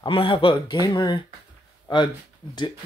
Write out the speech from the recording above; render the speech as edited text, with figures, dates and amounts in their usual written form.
I'm gonna have a gamer.